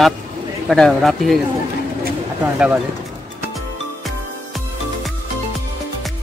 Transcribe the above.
রাত কটা রাতি হয়ে গেছে, 8টা 9টা বাজে।